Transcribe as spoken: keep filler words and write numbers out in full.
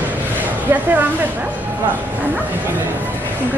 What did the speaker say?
Ya se van, ¿verdad? No. ¿Ah, no? Cinco.